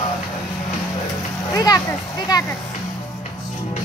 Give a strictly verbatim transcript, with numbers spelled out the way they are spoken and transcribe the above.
We got this. We got this.